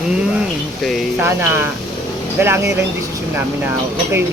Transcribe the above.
Diba? Okay. Sana, galangin nila yung desisyon namin na huwag kayo.